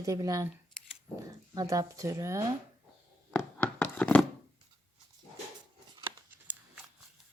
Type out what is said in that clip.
Edebilen adaptörü.